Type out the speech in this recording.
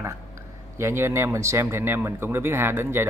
Và như anh em mình xem thì anh em mình cũng đã biết ha, đến giai đoạn.